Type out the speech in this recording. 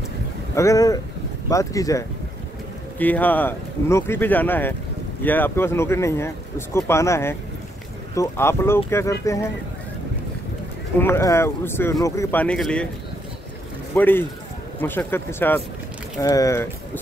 अगर बात की जाए कि हाँ नौकरी पे जाना है या आपके पास नौकरी नहीं है उसको पाना है, तो आप लोग क्या करते हैं, उस नौकरी पाने के लिए बड़ी मशक्क़त के साथ।